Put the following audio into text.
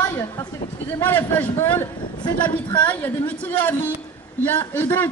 Parce que, excusez-moi, les flashballs, c'est de la mitraille, il y a des mutilés à vie. Et donc,